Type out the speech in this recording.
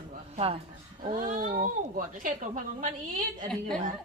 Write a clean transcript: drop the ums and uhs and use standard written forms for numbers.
ค่ะ โอ้ กว่าก็แค่ของมันของมันอีก อันนี้ว่า